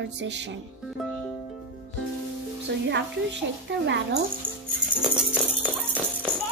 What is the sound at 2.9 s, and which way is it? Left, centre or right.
A woman's voice, right.